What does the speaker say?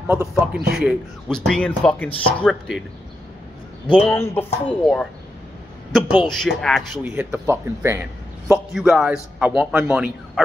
Motherfucking shit was being fucking scripted long before the bullshit actually hit the fucking fan. Fuck you guys. I want my money. I